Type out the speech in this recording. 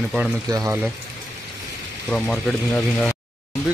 नेपाल में क्या हाल है, पूरा मार्केट भींगा भींगा है।